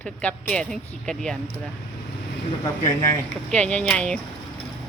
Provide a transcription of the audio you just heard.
ทั้งกับแก้ทั้งขี้กระเดียนพุ่นน่ะ กับแก่ใหญ่ กับแก้ใหญ่ๆ